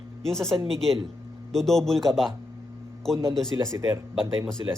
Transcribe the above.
Yung sa San Miguel, dodouble ka ba? Kung nandun sila si Ter, bantay mo sila.